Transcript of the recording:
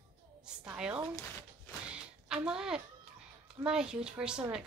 style. I'm not a huge person when it